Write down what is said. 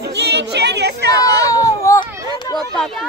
Nic się nie stało. Chłopaku.